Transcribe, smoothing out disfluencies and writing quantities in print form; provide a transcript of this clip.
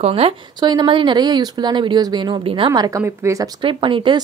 So இந்த மாதிரி நிறைய யூஸ்ஃபுல்லான வீடியோஸ் வேணும் அப்படின்னா மறக்காம இப்போவே சப்ஸ்கிரைப் பண்ணிவிட்டு.